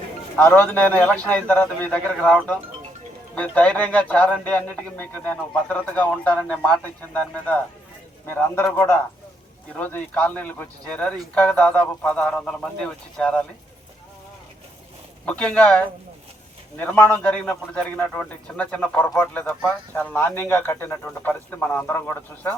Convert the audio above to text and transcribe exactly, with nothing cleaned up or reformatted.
ఆ రోజు నేను ఎలక్షన్ అయిన తర్వాత మీ దగ్గరకు రావటం, మీరు ధైర్యంగా చేరండి, అన్నిటికీ మీకు నేను భద్రతగా ఉంటానని మాట ఇచ్చిన దాని మీద మీరు అందరూ కూడా ఈరోజు ఈ కాలనీలకు వచ్చి చేరారు. ఇంకా దాదాపు పదహారు వందల మంది వచ్చి చేరాలి. ముఖ్యంగా నిర్మాణం జరిగినప్పుడు జరిగినటువంటి చిన్న చిన్న పొరపాట్లే తప్ప చాలా నాణ్యంగా కట్టినటువంటి పరిస్థితి మనం అందరం కూడా చూసాం.